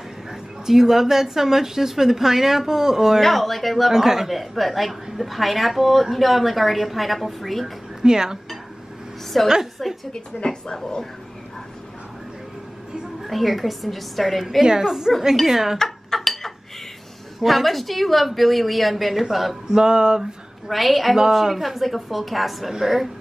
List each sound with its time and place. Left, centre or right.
0.3 s a woman's voice: centre
3.2 s a woman's voice: centre
3.9 s a woman's voice: centre
8.0 s a woman's voice: centre
9.3 s a woman's voice: centre
10.1 s speech: centre
13.2 s a woman's voice: centre
14.6 s a woman's voice: centre
15.8 s dishes: centre
17.4 s a woman's voice: centre
19.8 s a sound: centre
20.2 s a woman's voice: centre